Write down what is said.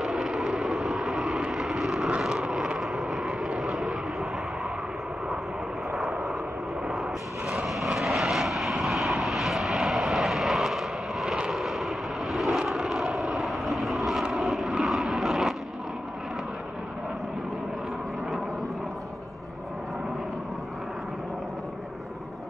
(no speech)